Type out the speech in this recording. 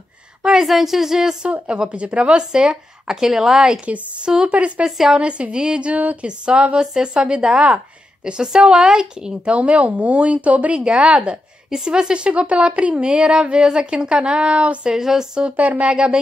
Mas antes disso, eu vou pedir para você aquele like super especial nesse vídeo que só você sabe dar. Deixa o seu like, então, meu muito obrigada! E se você chegou pela primeira vez aqui no canal, seja super mega bem.